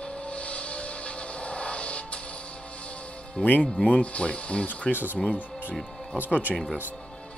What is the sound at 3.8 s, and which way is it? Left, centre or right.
Speech, left.